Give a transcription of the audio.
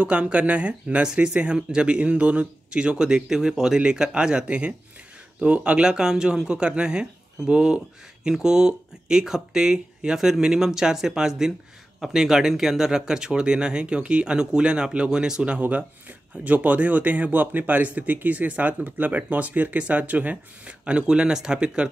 तो काम करना है, नर्सरी से हम जब इन दोनों चीज़ों को देखते हुए पौधे लेकर आ जाते हैं तो अगला काम जो हमको करना है वो इनको एक हफ्ते या फिर मिनिमम 4 से 5 दिन अपने गार्डन के अंदर रख कर छोड़ देना है, क्योंकि अनुकूलन आप लोगों ने सुना होगा, जो पौधे होते हैं वो अपने पारिस्थितिकी के साथ मतलब एटमॉस्फेयर के साथ जो है अनुकूलन स्थापित करते।